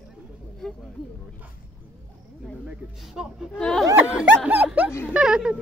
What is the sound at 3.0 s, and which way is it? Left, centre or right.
Speech, centre.